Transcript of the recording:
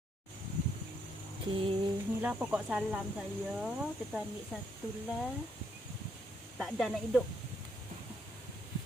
Okey, inilah pokok salam saya. Kita ambil satu lah. Tak ada nak hidup.